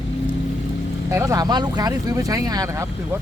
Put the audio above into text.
แต่ถ้าถามว่าลูกค้าที่ซื้อไปใช้งานนะครับถือว่า